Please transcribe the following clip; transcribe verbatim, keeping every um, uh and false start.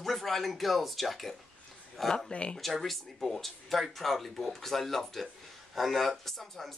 River Island Girls jacket. Um, Lovely. Which I recently bought, very proudly bought because I loved it. And uh, sometimes.